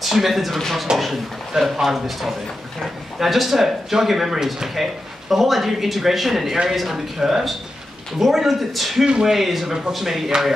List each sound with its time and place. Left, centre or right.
0.0 s speech: centre
0.9 s speech: centre
1.6 s speech: centre
9.0 s speech: right
9.3 s speech: centre